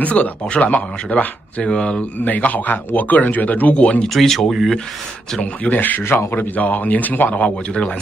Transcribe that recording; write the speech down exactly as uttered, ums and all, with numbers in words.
色的宝石蓝吧，好像是对吧？这个哪个好看？我个人觉得，如果你追求于这种有点时尚或者比较年轻化的话，我觉得这个蓝。